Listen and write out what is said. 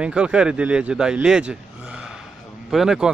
Încălcare de lege, dar e lege. Până.